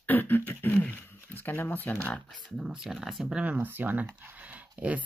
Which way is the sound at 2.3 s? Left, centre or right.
Centre.